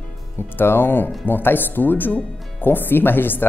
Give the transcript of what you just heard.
Então, montar estúdio com firma registrada.